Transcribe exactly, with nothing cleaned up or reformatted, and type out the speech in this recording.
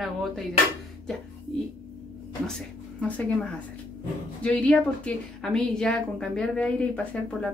Gota y ya, ya, y no sé, no sé qué más hacer. Yo iría porque a mí ya con cambiar de aire y pasear por la